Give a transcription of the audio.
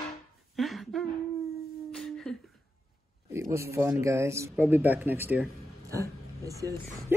It was fun, guys. We'll be back next year. Yes.